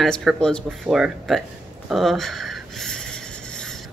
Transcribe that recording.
Not as purple as before, but oh.